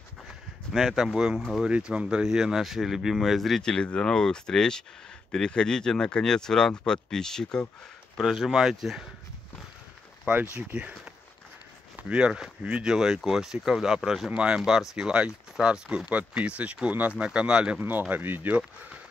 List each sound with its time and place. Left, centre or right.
0.7 s speech: centre
3.7 s speech: centre
8.2 s speech: centre
10.5 s speech: right
12.0 s speech: centre
17.7 s speech: right